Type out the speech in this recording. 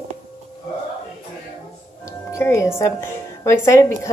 Curious. I'm excited because.